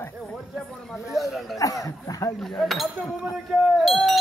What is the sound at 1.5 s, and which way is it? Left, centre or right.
Speech, left.